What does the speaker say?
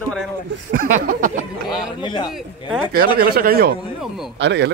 കേരളത്തിൽ ഇലക്ഷൻ കഴിഞ്ഞോ? അല്ല.